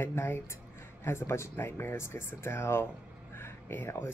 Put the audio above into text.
At night, has a bunch of nightmares, gets sent to hell, and always.